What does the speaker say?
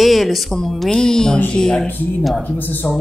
Como ring. Não, aqui não, aqui você só